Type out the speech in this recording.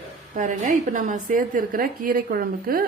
பாருங்க, இப்போ நம்ம சேர்த்து இருக்கிற கீரை குழம்புக்கு